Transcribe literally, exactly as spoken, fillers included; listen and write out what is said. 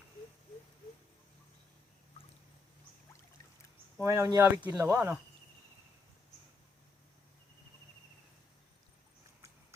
บ่แม่นเอาเหยื่อไปกินหรอวะเนาะ